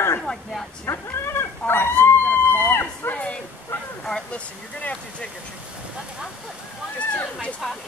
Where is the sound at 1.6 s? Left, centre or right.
Left.